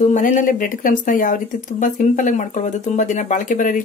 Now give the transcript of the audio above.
ಮನೆಯಲ್ಲೇ bread crumbs ನ ಯಾವ ರೀತಿ ತುಂಬಾ ಸಿಂಪಲ್ ಆಗಿ ಮಾಡ್ಕೊಳ್ಬಹುದು, ತುಂಬಾ ದಿನ ಬಾಳಿಕೆ ಬರೋ.